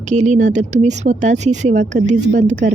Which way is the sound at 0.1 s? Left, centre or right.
Right.